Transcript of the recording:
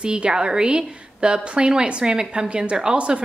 Gallery. The plain white ceramic pumpkins are also from